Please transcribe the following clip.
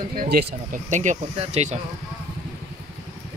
Jason, okay. Thank you, Jason.